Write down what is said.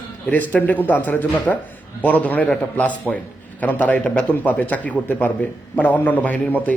Rest টাইমটা কিন্তু আনসারের জন্য একটা বড় ধরনের একটা প্লাস পয়েন্ট, কারণ তারা এটা বেতন পাবে, চাকরি করতে পারবে, মানে অন্যান্য বাহিনীর মতো।